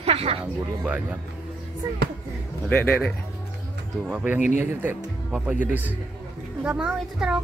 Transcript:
Ya, anggurnya banyak. Dek, dek, dek. Tuh, apa yang ini aja, Dek? Papa jenis. Nggak mau, itu terlalu.